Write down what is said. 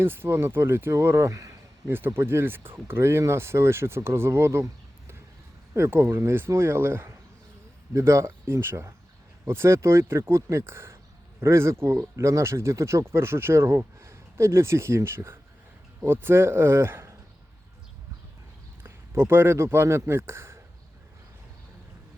Анатолій Тіора, місто Подільськ, Україна, селище цукрозаводу, якого вже не існує, але біда інша. Оце той трикутник ризику для наших діточок в першу чергу, та й для всіх інших. Оце попереду пам'ятник.